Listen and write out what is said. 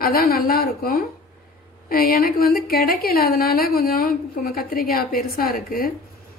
அதான் நல்லாயிருக்கும். எனக்கு வந்து கிடைக்கல, அதனால கொஞ்சம் கத்திரிக்காய் பெருசாக இருக்குது.